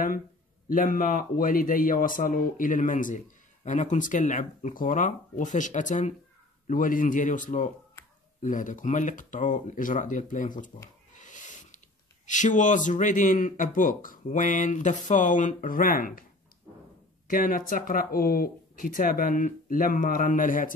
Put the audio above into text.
لما والدي وصلوا إلى المنزل. أنا كنت كنلعب الكرة وفجأة الوالدين ديالي وصلوا لهذاك، هما اللي قطعوا الإجراء ديال playing football. She was reading a book when the phone rang. كانت تقرأ كتابا لما رن الهاتف.